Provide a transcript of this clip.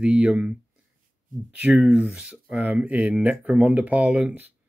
The Juves in Necromunda parlance.